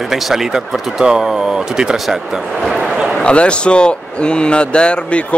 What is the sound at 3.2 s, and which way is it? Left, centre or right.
A man's voice, left.